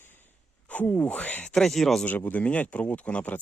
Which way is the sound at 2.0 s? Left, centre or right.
Left.